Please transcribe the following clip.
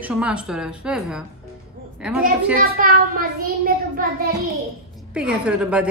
Ο μάστορας, βέβαια. Άμα δεν το Πρέπει να πάω μαζί με τον Παντελή. Πήγαινε φέρε τον Παντελή.